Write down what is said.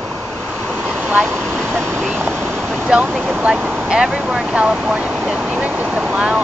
It's like this at the beach, but don't think it's like this everywhere in California, because even just a mile